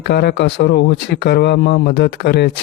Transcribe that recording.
હાનિકારક અસરો ઓછી કરવામાં મદદ કરે છે.